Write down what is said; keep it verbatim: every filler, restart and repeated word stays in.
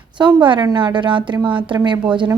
సోమవారం నాడు రాత్రి మాత్రమే భోజనం.